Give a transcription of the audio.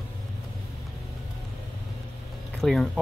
Clearing